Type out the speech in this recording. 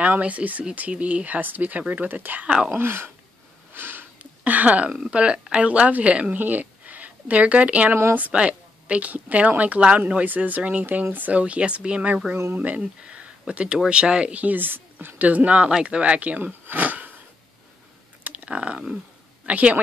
Now my CCTV has to be covered with a towel. But I love him. They're good animals, but they don't like loud noises or anything, so he has to be in my room and with the door shut. He's does not like the vacuum. I can't wait.